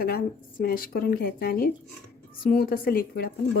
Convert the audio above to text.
सगळा स्मॅश करून घ्यायचा आणि स्मूथ असं लिक्विड आपण.